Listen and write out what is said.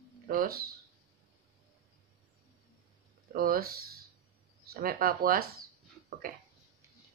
Terus, terus, sampai Pak puas. Oke.